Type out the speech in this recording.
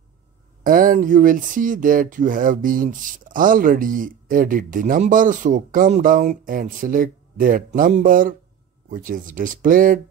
And you will see that you have been already added the number. So come down and select that number which is displayed.